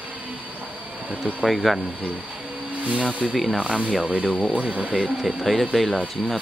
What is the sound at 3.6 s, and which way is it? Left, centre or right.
Speech, right.